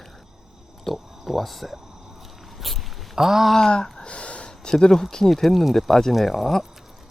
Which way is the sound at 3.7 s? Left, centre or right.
Left.